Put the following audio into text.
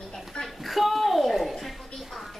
Coal.